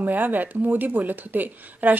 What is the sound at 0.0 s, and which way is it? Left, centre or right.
A woman's voice, right.